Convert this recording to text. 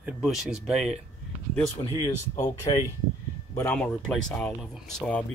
That bushing's bad. This one here is okay, but I'm gonna replace all of them. So I'll be